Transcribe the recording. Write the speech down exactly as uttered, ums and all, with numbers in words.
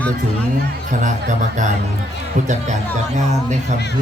ไปถึงคณะกรรมการผู้จัดการจัดงานในคำคืน